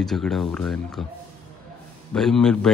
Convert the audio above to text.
झगड़ा हो रहा है इनका। भाई मेरे।